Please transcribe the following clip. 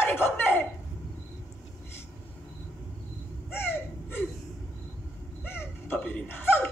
Con me! Paperina.